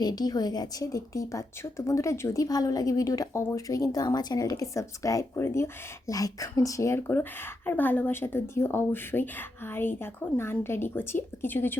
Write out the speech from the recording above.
Ready হয়ে গেছে, দেখতেই পাচ্ছ। তো বন্ধুরা, যদি ভালো লাগে ভিডিওটা অবশ্যই কিন্তু আমার চ্যানেলটাকে সাবস্ক্রাইব করে দিও, like comment share করো, আর ভালোবাসা তো দিও অবশ্যই। আর এই দেখো নান রেডি করছি, কিছু কিছু।